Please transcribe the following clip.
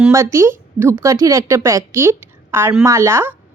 মোমবাতি, ধূপকাঠির একটা প্যাকেট আর মালা।